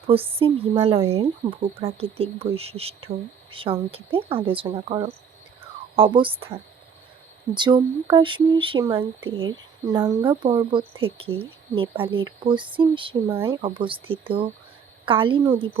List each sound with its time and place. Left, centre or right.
0.1 s speech: right